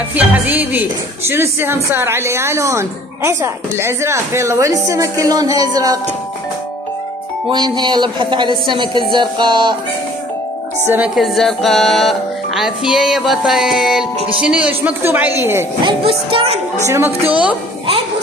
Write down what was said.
يا حبيبي، شنو السهم صار على يا لون؟ أزرق. الأزرق. يلا وين السمكة لونها أزرق؟ وين هي؟ يلا ابحث على السمكة الزرقاء. السمكة الزرقاء. عافية يا بطل. شنو ايش مكتوب عليها؟ البستان. شنو مكتوب؟